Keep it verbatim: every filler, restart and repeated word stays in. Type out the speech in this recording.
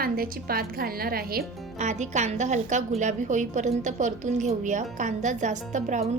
कांद्याची पात घालणार आहे. आधी कांदा हलका गुलाबी होईपर्यंत परतून घेऊया. कांदा जास्त ब्राऊन.